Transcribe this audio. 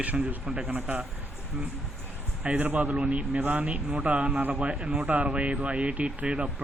చూసుకుంటే కనుక హైదరాబాద్లోని మిధాని 165 IIT trade.